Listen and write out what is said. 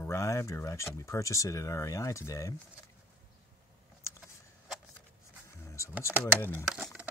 Arrived, or actually we purchased it at REI today. So let's go ahead and